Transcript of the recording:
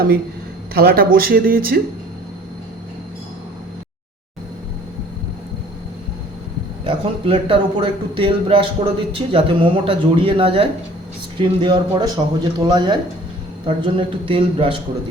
আমি থালাটা বসিয়ে দিয়েছি। এখন প্লেটটার উপরে একটু তেল ব্রাশ করে দিচ্ছি যাতে মোমোটা জড়িয়ে না যায়, স্টিম দেওয়ার পরে সহজে তোলা যায়, তার জন্য একটু তেল ব্রাশ করে দিচ্ছি।